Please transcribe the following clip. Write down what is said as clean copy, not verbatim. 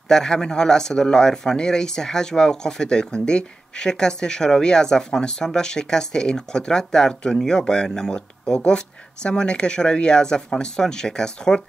در همین حال اسدالله عرفانی، رئیس حج و اوقاف دایکندی، شکست شوروی از افغانستان را شکست این قدرت در دنیا بیان نمود. او گفت زمانی که شوروی از افغانستان شکست خورد،